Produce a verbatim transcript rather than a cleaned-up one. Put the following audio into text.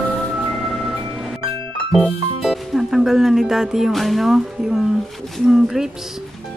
Natanggal na ni Daddy yung ano, yung, yung grapes.